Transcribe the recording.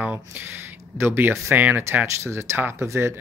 There'll be a fan attached to the top of it.